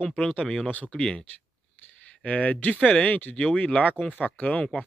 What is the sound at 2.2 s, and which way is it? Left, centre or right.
Speech, left.